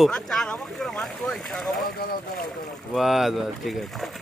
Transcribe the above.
বাস বাস ঠিক আছে।